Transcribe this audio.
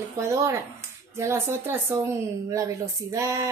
Licuadora. Ya las otras son la velocidad.